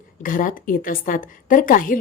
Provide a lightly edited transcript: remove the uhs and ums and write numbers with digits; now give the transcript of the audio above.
घरात येत असतात, तर काही.